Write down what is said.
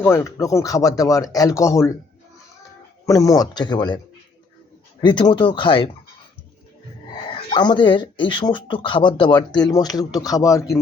রকম খাবার দাবার, অ্যালকোহল মানে মদ যাকে বলে, রীতিমতো খায়। আমাদের এই সমস্ত খাবার দাবার, তেল মশলাযুক্ত খাবার।